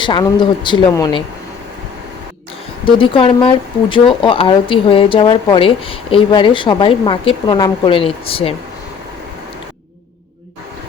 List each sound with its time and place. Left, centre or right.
0.0 s speech: centre
2.8 s speech: left